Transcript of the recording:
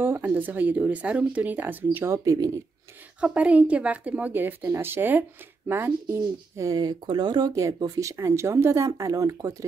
اندازه های دور سر رو می‌تونید از اونجا ببینید. خب برای اینکه وقت ما گرفته نشه من این کلاه رو گرد بافیش انجام دادم. الان قطر.